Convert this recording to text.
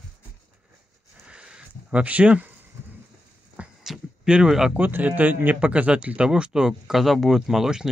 Вообще, первый окот — это не показатель того, что коза будет молочной.